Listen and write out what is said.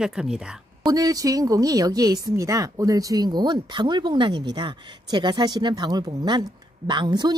생각합니다. 오늘 주인공이 여기에 있습니다. 오늘 주인공은 방울복랑입니다. 제가 사실은 방울복랑 망손.